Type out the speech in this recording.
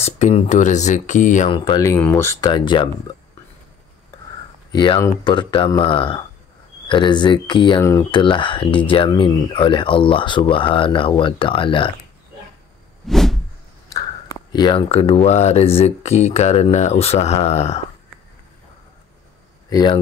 Pintu rezeki yang paling mustajab. Yang pertama, rezeki yang telah dijamin oleh Allah Subhanahu wa Ta'ala. Yang kedua, rezeki karena usaha. Yang